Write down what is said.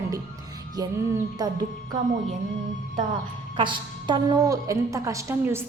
ఎంత దుఃఖము, ఎంత కష్టంలో, ఎంత కష్టం చూస్తే.